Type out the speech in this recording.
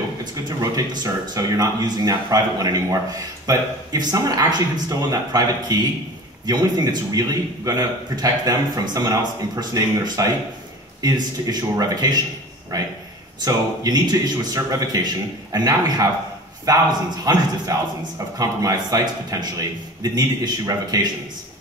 It's good to rotate the cert so you're not using that private one anymore. But if someone actually had stolen that private key, the only thing that's really going to protect them from someone else impersonating their site is to issue a revocation, right? So you need to issue a cert revocation, and now we have thousands, hundreds of thousands of compromised sites potentially that need to issue revocations.